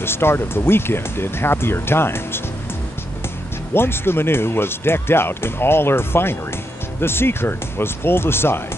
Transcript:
The start of the weekend in happier times. Once the Minnou was decked out in all her finery, the sea curtain was pulled aside.